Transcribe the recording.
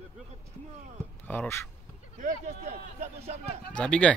Хорош. Забегай.